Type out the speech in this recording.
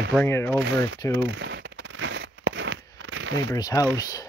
Bring it over to neighbor's house.